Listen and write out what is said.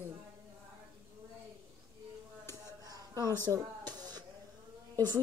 Also, if we